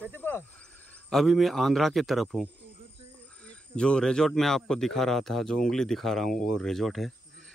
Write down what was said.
अभी मैं आंध्रा के तरफ हूँ। जो रिजॉर्ट मैं आपको दिखा रहा था, जो उंगली दिखा रहा हूँ, वो रिजॉर्ट है।